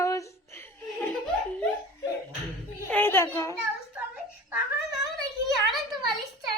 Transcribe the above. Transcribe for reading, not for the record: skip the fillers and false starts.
এই দেখো। আরেকটা বালিশ চাই।